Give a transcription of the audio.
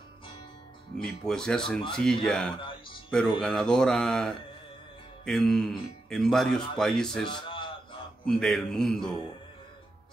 Mi poesía sencilla, pero ganadora en varios países del mundo.